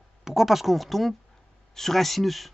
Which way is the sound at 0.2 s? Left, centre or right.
Centre.